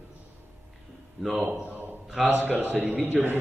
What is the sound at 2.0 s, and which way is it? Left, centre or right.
Speech, centre.